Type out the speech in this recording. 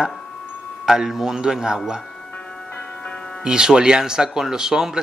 Al mundo en agua, y su alianza con los hombres.